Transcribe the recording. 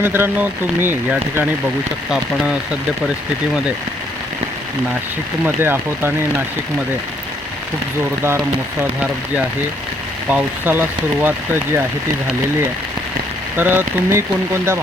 मित्रांनो, तुम्ही या ठिकाणी बघू शकता, आपण सद्य परिस्थितीमध्ये नाशिकमध्ये आहोत आणि नाशिकमध्ये खूप जोरदार मुसळधार जी आहे पावसाला सुरुवात जी आहे ती झालेली आहे. तर तुम्ही कोणकोणत्या